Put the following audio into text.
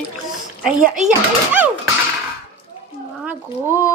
আইয়া আইয়া আইয়া, মা গো।